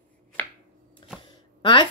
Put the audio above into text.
I